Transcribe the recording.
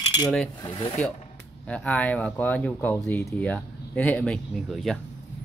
Đưa lên để giới thiệu. Ai mà có nhu cầu gì thì liên hệ mình gửi cho.